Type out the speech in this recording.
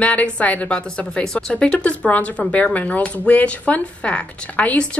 Mad excited about this stuff for face. So I picked up this bronzer from bareMinerals, which, fun fact, I used to